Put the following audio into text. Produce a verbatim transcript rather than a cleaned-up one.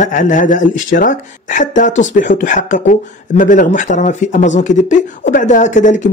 عن هذا الاشتراك حتى تصبحوا تحققوا مبالغ محترمة في أمازون KDP، وبعدها كذلك.